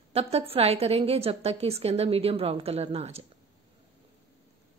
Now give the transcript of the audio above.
तब तक फ्राई करेंगे जब तक कि इसके अंदर medium brown colour ना आ जाए।